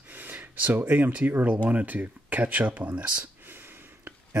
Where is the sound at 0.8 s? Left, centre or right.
Right.